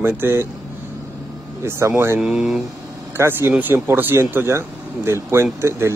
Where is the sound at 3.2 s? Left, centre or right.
Right.